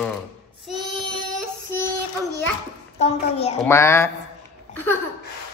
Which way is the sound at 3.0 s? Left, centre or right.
Centre.